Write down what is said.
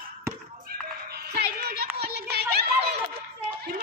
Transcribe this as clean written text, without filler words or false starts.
Side में हो जाओ, बॉल लग जाएगी।